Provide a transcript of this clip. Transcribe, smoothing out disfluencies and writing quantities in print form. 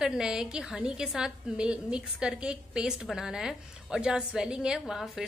करना है कि हनी के साथ मिक्स करके एक पेस्ट बनाना है और जहाँ स्वेलिंग है वहाँ फिर।